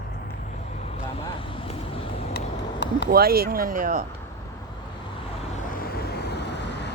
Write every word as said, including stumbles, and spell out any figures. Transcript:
ว่ามา มันกลัวเองนั่นแหล้ว